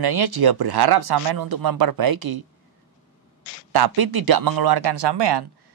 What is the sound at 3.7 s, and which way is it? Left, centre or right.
Speech, right.